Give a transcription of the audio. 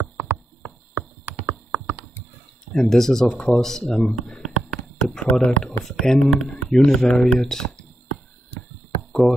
And this is, of course, the product of n univariate